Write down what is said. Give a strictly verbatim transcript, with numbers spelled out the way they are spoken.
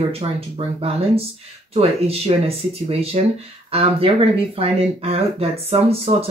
You're trying to bring balance to an issue and a situation. Um, they're going to be finding out that some sort